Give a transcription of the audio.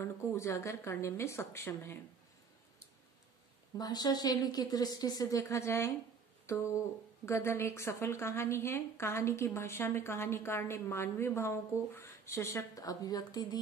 को उजागर करने में सक्षम है। भाषा शैली की दृष्टि से देखा जाए तो गदन एक सफल कहानी है। कहानी की भाषा में कहानीकार ने मानवीय भावों को सशक्त अभिव्यक्ति दी।